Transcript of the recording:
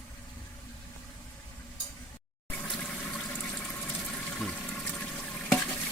(no speech)